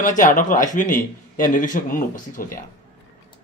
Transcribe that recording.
Doctor Ashwini या निरीक्षक म्हणून उपस्थित होत्या.